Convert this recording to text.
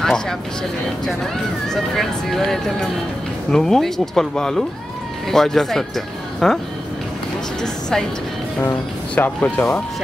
Asha official YouTube channel. So friends, ఈరోజు అయితే మేము నువ్వు ఉప్పల్ బాలు, వైజాగ్ సత్య బెస్ట్ సైట్ షాప్కి వచ్చావా?